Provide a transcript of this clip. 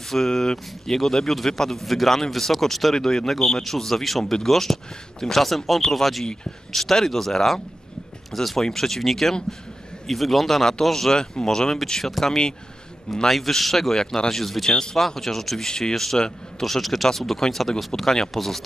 Jego debiut wypadł w wygranym wysoko 4-1 meczu z Zawiszą Bydgoszcz. Tymczasem on prowadzi 4-0 ze swoim przeciwnikiem i wygląda na to, że możemy być świadkami najwyższego jak na razie zwycięstwa, chociaż oczywiście jeszcze troszeczkę czasu do końca tego spotkania pozostało.